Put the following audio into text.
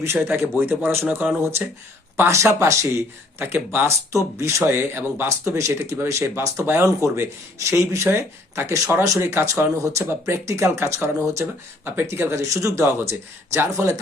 বিষয়ে তাকে বইতে পড়াশোনা করানো হচ্ছে, পাশাপাশি তাকে বাস্তব বিষয়ে এবং বাস্তবে সেটা কিভাবে সে বাস্তবায়ন করবে সেই বিষয়ে তাকে সরাসরি কাজ করানো হচ্ছে বা প্র্যাকটিক্যাল কাজ করানো হচ্ছে বা প্র্যাকটিক্যাল কাজের সুযোগ দেওয়া হচ্ছে, যার ফলে।